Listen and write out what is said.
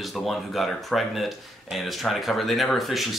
Is the one who got her pregnant and is trying to cover it. They never officially